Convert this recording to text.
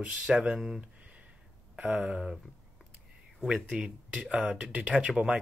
7 with the detachable